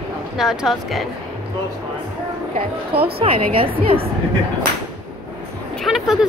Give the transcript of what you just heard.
No, 12's good. 12's fine. Okay, 12's fine, I guess, yes. I'm trying to focus.